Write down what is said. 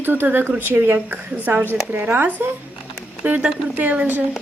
Тут я накручив, як завжди, три рази. Ми накрутили вже.